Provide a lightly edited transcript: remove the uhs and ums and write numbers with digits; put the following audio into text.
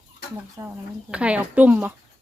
หมกเศร้านะมัน ไข่ออกตุ่มบ่